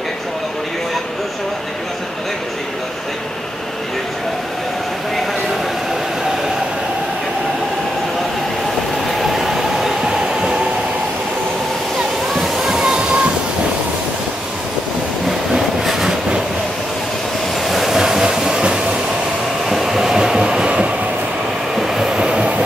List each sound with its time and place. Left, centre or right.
9.2 s train: centre
12.6 s music: centre
15.2 s train: centre
17.6 s train: centre
18.2 s a sound: centre
19.7 s train: centre
21.7 s train: centre
22.2 s train: centre